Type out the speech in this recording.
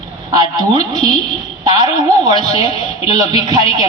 આ ધૂળથી તારું શું વળશે? એટલે ઓલો ભિખારી કે.